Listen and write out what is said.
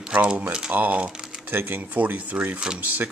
Problem at all taking 43 from 6.